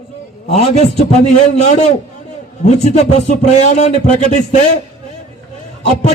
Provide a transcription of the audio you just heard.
August 15 నాడు ఉచిత bus ప్రయాణాన్ని ప్రకటిస్తే అప్పటి